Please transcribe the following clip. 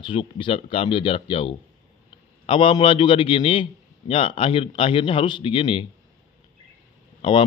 Susuk bisa keambil jarak jauh. Awal mula juga di gini, ya akhirnya harus di gini. Awal.